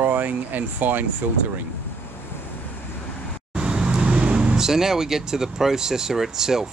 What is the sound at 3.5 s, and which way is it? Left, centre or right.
Vehicle, right.